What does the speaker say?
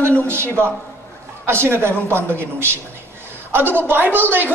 ꯅꯨꯡꯁꯤꯕ ꯑꯁꯤꯅ ꯇꯥꯏꯕꯪ ꯄꯥꯟꯕꯒꯤ ꯅꯨꯡꯁꯤꯕꯅꯤ꯫ ꯑꯗꯨꯕꯨ ꯕꯥꯏꯕꯜꯗ ꯑꯩꯈꯣꯏ।